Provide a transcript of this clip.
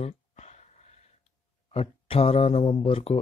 18 नवंबर को।